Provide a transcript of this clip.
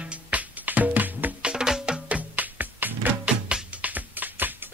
(no speech)